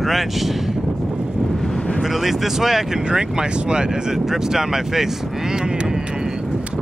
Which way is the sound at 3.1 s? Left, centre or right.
Right.